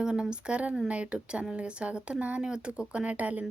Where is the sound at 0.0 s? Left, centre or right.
Right.